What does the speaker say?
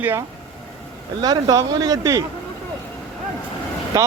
എല്ലാരും ടവല് കെട്ടി.